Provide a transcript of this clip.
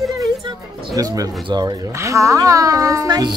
This is Miss Rosario. Hi. This is